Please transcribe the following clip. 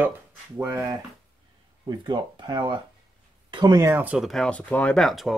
Up where we've got power coming out of the power supply, about 12